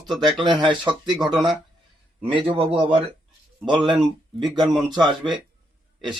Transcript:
তো দেখলেন হ্যাঁ সত্যি ঘটনা। মেজবাবু আবার বললেন বিজ্ঞান মঞ্চ আসবে। এসে।